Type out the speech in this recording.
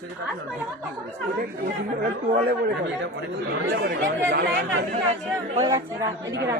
হয়ে গেছে, রাখ, এদিকে রাখ।